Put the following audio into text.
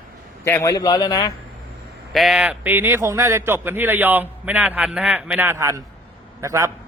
แจ้งไว้เรียบร้อยแล้วนะ แต่ปีนี้คงน่าจะจบกันที่ระยองไม่น่าทันนะฮะ ไม่น่าทัน นะครับ